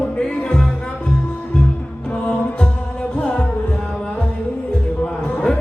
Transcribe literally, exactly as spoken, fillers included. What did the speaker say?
นี้กันบ้างครับ มองตาแล้วพาอุลาไว้ ว่า